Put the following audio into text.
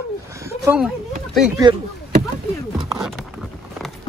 Vamos. Vem, Pedro. Vai, Pedro.